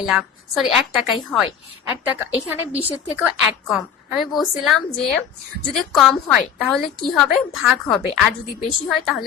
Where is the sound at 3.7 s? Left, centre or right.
Centre.